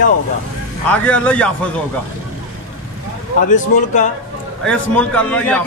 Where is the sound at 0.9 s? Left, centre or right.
Centre.